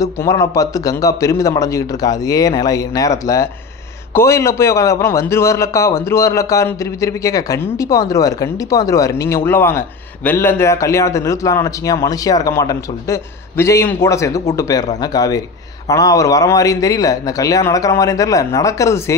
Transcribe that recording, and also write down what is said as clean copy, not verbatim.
குமரனை பார்த்து கங்கா பெருமிதம் அடைஞ்சிக்கிட்டு இருக்கா. அதே நேரத்தில் கோயிலில் போய் உட்காந்தப்புறம் வந்துருவார்லக்கா வந்துருவார்லக்கான்னு திருப்பி திருப்பி கேட்க, கண்டிப்பாக வந்துருவார் கண்டிப்பாக வந்துருவார், நீங்கள் உள்ளே வாங்க, வெளில இந்த கல்யாணத்தை நிறுத்தலாம்னு நினச்சிங்க மனுஷியாக இருக்க மாட்டேன்னு சொல்லிட்டு விஜயும் கூட சேர்ந்து கூட்டு போயிடுறாங்க காவேரி. ஆனால் அவர் வர மாதிரியும் தெரியல, இந்த கல்யாணம் நடக்கிற மாதிரியும் தெரியல, நடக்கிறது.